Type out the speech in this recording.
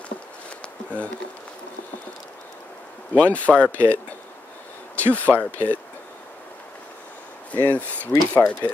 One fire pit, two fire pit, and three fire pit.